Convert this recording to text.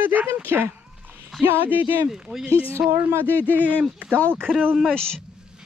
Dedim ki ya dedim hiç sorma dedim, dal kırılmış.